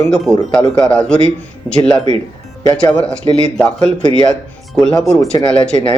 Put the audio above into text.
रंगपूर, तालुका राजुरी, जिल्हा बीड याच्यावर असलेली दाखल फिर्याद कोल्हापूर उच्च न्यायालयाचे.